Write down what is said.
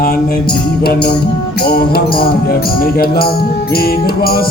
ஜீவனும் மோகமாய வினைகளால் வீடு.